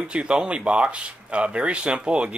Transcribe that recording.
Bluetooth only box, very simple.